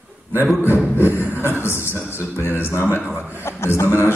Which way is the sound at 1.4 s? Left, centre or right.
Left.